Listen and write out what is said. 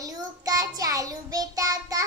का चालू बेटा।